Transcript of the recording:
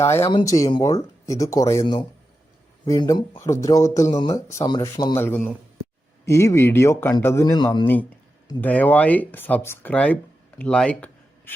വ്യായാമം ചെയ്യുമ്പോൾ ഇത് കുറയുന്നു. വീണ്ടും ഹൃദ്രോഗത്തിൽ നിന്ന് സംരക്ഷണം നൽകുന്നു. ഈ വീഡിയോ കണ്ടതിന് നന്ദി. ദയവായി സബ്സ്ക്രൈബ്, ലൈക്ക്.